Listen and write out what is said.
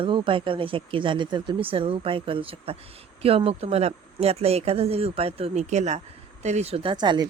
उपाय करणे शक्य झाले तर तुम्ही सर्व उपाय करू शकता किंवा मग तुम्हाला यातला एखादा जरी उपाय तुम्ही केला तरीसुद्धा चालेल.